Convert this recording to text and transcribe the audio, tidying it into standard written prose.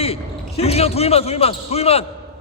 동준이 형 도희만, 도희만, 도희만.